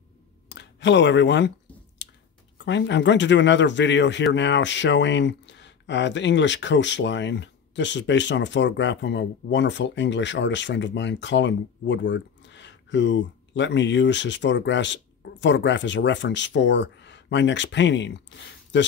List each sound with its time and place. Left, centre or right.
0.5 s speech: left
2.0 s chewing: left
2.6 s a man's voice: left